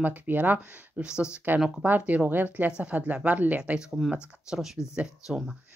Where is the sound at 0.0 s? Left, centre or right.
Right.